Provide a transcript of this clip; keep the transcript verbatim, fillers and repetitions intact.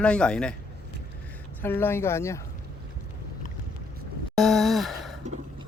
살랑이가 아니네. 살랑이가 아니야. 아.